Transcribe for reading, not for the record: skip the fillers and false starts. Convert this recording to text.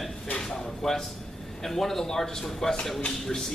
Based on requests. And one of the largest requests that we received.